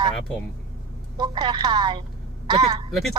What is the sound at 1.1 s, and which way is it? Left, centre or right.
Speech, centre.